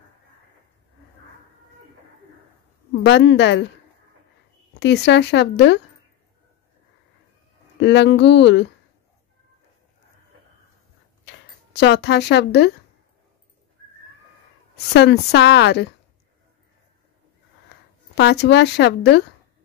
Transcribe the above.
बंदर। तीसरा शब्द लंगूर। चौथा शब्द संसार। पांचवा शब्द।